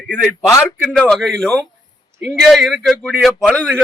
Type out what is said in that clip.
இதை பார்க்கின்ற வகையிலும் இங்கே இருக்கக்கூடிய பழுதுகள்.